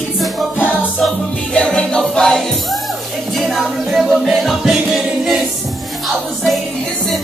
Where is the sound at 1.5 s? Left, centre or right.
Centre.